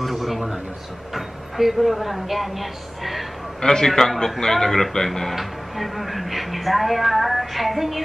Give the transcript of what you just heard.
일부러 그런 건 아니었어. 일부러 그런 게 아니었어. Ah, si Kangbuk na yung nag-reply na yan. 일부러 그런 게 아니었어. 나야 잘생긴.